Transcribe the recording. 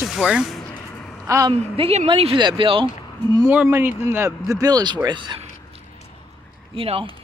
For. They get money for that bill, more money than the bill is worth. You know.